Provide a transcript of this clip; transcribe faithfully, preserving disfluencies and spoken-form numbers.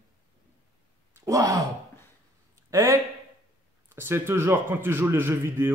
Waouh! Et c'est toujours quand tu joues le jeu vidéo.